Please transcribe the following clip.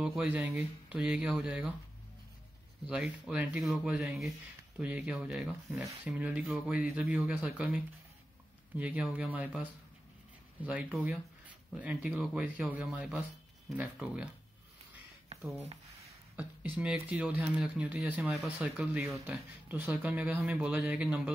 Clockwise जाएंगे तो ये क्या हो जाएगा, राइट, और एंटी क्लॉकवाइज जाएंगे तो ये क्या हो जाएगा, left. Similarly clockwise इधर भी हो गया सर्कल में, ये क्या हो गया हमारे पास, राइट हो गया, और एंटी क्लॉकवाइज क्या हो गया हमारे पास, लेफ्ट हो गया। तो इसमें एक चीज़ और ध्यान में रखनी होती है, जैसे हमारे पास सर्कल दिया होता है तो सर्कल में अगर हमें बोला जाए कि नंबर